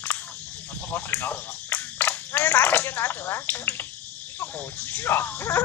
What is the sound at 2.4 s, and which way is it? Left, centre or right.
Speech, left.